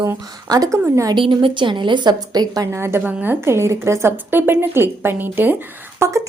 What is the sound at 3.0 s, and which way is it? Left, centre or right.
Speech, right.